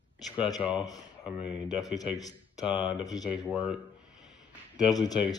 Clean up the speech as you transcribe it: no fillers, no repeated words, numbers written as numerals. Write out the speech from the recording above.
Scratch off. I mean, definitely takes time, definitely takes work, definitely takes